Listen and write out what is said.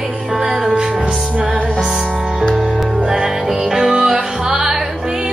Little Christmas, let your heart be.